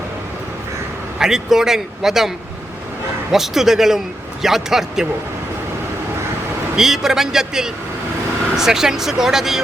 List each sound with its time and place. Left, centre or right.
1.2 s a man's voice: centre
3.3 s a man's voice: centre
6.7 s speech: centre